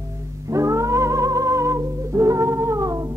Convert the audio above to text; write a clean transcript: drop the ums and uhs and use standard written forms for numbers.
Comes love.